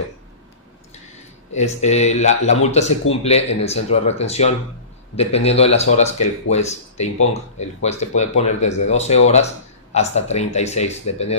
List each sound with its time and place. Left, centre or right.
1.5 s speech: left